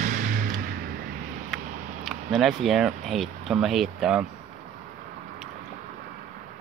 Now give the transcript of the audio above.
Den här serien kommer heta.